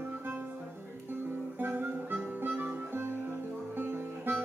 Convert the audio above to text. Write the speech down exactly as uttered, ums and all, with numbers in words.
(no speech)